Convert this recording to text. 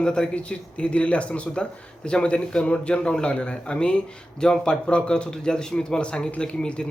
15 तारखेची हे दिलेले असताना सुद्धा त्याच्यामध्ये त्यांनी कन्वर्जन राऊंड लागलेला आहे. आम्ही जेव्हा पाठपुरावा करत होतो, ज्या दिवशी मी तुम्हाला सांगितलं की मी ते.